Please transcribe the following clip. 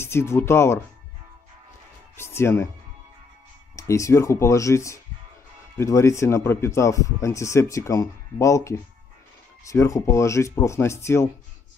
Двутавр в стены и сверху положить, предварительно пропитав антисептиком балки, сверху положить профнастил.